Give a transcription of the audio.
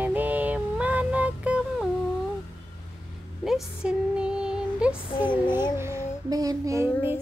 Di mana kamu? Di sini, di sini. Bene di.